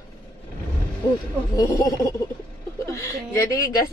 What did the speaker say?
Oke. Jadi gas.